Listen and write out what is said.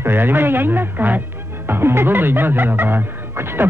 これやりますから。はい、もうどんどんいきますよ。だから口。